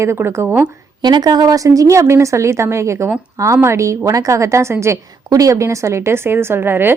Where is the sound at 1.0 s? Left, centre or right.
Right.